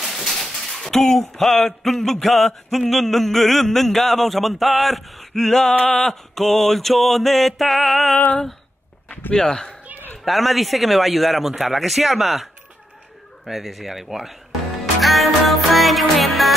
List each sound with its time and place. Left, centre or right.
0.1 s a sound: centre
1.8 s music: centre
9.3 s speech: centre
10.2 s music: centre
13.5 s music: centre